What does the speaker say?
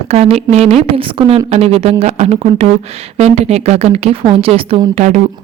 కానీ నేనే తెలుసుకున్నాను అనే విధంగా అనుకుంటూ వెంటనే గగన్కి ఫోన్ చేస్తూ ఉంటాడు.